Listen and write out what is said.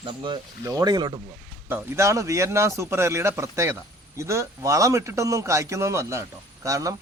നമുക്ക് ലോഡിങ്ങിലോട്ട് പോകാം കേട്ടോ. ഇതാണ് വിയറ്റ്നാം സൂപ്പർ ഏർലിയുടെ പ്രത്യേകത. ഇത് വളമിട്ടിട്ടൊന്നും കായ്ക്കുന്നൊന്നും അല്ല കേട്ടോ. കാരണം